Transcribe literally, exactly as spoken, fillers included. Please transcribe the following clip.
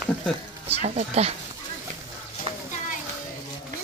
Sao ta ta.